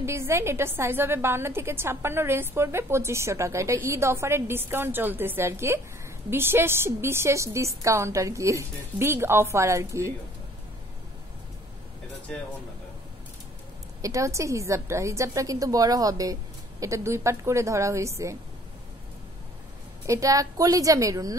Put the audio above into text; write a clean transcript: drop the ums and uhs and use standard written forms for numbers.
Design, এটা size হবে 52 থেকে 56, রেঞ্জ পড়বে 2500 টাকা। এটা ঈদ অফারের ডিসকাউন্ট চলতেছে আর কি, বিশেষ বিশেষ ডিসকাউন্ট আর কি, বিগ অফার আর কি। এটা হচ্ছে হিজাবটা, হিজাবটা কিন্তু বড় হবে, এটা দুই পাট করে ধরা হয়েছে। এটা কলিজা মেরুন।